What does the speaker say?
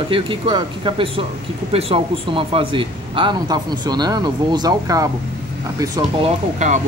Que o que o pessoal costuma fazer? Ah, não tá funcionando, vou usar o cabo. A pessoa coloca o cabo.